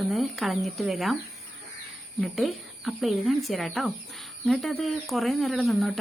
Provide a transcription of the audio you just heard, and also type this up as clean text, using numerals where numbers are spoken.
ഒന്ന് കളഞ്ഞിട്ട് വരാം. എന്നിട്ട് അപ്ലൈ ചെയ്ത് കാണിച്ചു തരാം കേട്ടോ. എന്നിട്ടത് കുറേ നേരം നിന്നോട്ടെ.